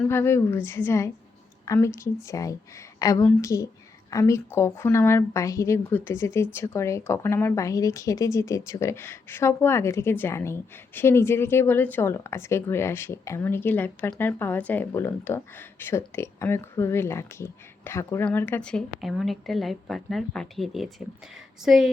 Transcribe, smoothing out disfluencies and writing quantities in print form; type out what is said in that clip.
ভাবে বুঝে যায় আমি কি চাই এবং কি আমি কখন আমার বাহিরে ঘুরতে যেতে ইচ্ছে করে, কখন আমার বাহিরে খেতে যেতে ইচ্ছে করে, সব ও আগে থেকে জানেই। সে নিজে থেকেই বলে চলো আজকে ঘুরে আসি। এমনই কি লাইফ পার্টনার পাওয়া যায় বলুন তো? সত্যি আমি খুবই লাকি, ঠাকুর আমার কাছে এমন একটা লাইফ পার্টনার পাঠিয়ে দিয়েছে। সো এই।